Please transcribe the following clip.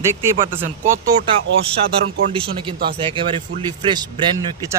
দেখতেই পারতেছেন কতটা অসাধারণ কন্ডিশনে কিন্তু আছে, একেবারে fully fresh brand new একটি।